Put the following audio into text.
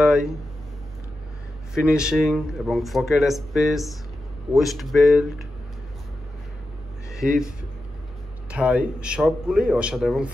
Finishing এবং pocket space, waist belt, hip, thigh সবগুলোই অসাধারণ এবং।